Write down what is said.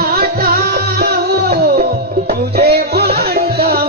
आता हूँ, तुझे मानता.